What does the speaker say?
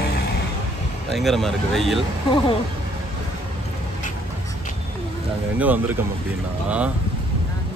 பயங்கரமாக இருக்குது வெயில். நாங்கள் எங்கே வந்திருக்கோம் அப்படின்னா,